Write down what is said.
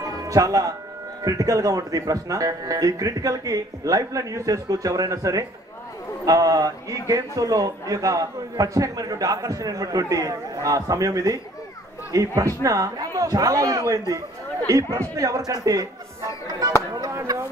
చాలా క్రిటికల్ గా ఉంటుంది ఈ ప్రశ్న. ఈ క్రిటికల్ కి life line use చేసుకోవచ్చు ఎవరైనా సరే. ఈ గేమ్ షోలో ఈ యొక్క ప్రత్యేకమైనటువంటి ఆకర్షణీయమైనటువంటి సమయం ఇది. ఈ ప్రశ్న చాలా విలువైంది. ఈ ప్రశ్న ఎవరికంటే